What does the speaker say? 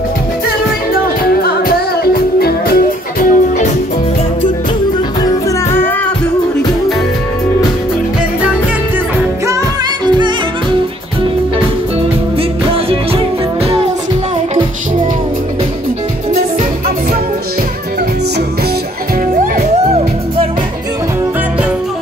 There ain't no other that could do the things that I do to you. And I get discouraged, baby, because you treat me just like a child. And they say I'm so shy, so shy. But with you, I just go.